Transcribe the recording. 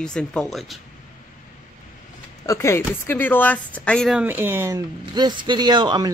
And foliage. Okay, this is going to be the last item in this video. I'm going